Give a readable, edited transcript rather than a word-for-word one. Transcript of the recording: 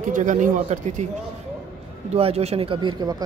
की जगह नहीं हुआ करती थी। दुआ जोशन कबीर के वक्त।